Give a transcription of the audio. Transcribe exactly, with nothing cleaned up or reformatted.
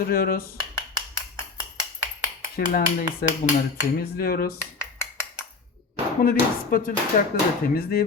Kirlendiyse bunları temizliyoruz. Bunu bir spatül bıçakla da temizleyebilirsiniz.